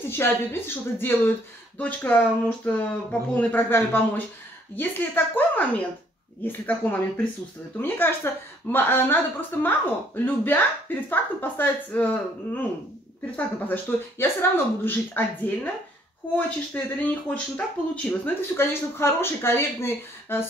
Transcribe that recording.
Чай пьют, вместе что-то делают, дочка может по полной программе помочь. Если такой момент присутствует, то, мне кажется, надо просто маму, любя, перед фактом поставить, что я все равно буду жить отдельно, хочешь ты это или не хочешь, ну так получилось. Но это все, конечно, в хорошей, корректной,